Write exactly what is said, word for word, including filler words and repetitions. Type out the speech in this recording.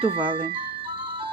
Готували.